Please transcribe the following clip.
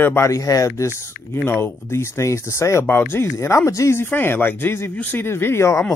Everybody have this, you know, these things to say about Jeezy. And I'm a Jeezy fan. Like, Jeezy, if you see this video, I'm a